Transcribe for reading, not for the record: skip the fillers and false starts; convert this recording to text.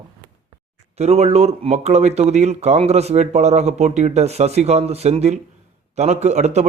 திருவள்ளூர் மக்களவைத் தொகுதியில் காங்கிரஸ் வேட்பாளராக போட்டியிட்ட சசிகாந்த் செந்தில் தனக்கு அடுத்தபடி.